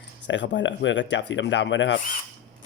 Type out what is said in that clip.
ใส่เข้าไปแล้วเพื่อนก็จับสีดำๆไว้นะครับ